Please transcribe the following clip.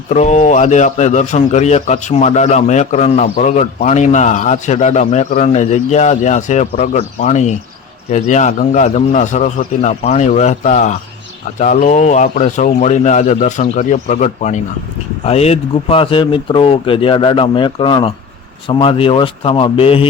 મિત્રો, આજે આપણે દર્શન કરીએ કચ્છમાં દાદા મેકરણના પ્રગટ પાણીના. આ છે દાદા મેકરણની જગ્યા, જ્યાં છે પ્રગટ પાણી, કે જ્યાં ગંગા, જમના, સરસ્વતીના પાણી વહેતા. આ ચાલો આપણે સૌ મળીને આજે દર્શન કરીએ પ્રગટ પાણીના. આ એ જ ગુફા છે મિત્રો, કે જ્યાં દાદા મેકરણ સમાધિ અવસ્થામાં બેહી.